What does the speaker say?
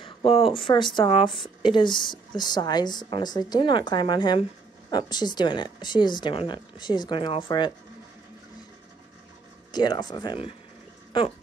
Well, first off, it is the size. Honestly, do not climb on him. Oh, she's doing it. She's doing it. She's going all for it. Get off of him. Oh.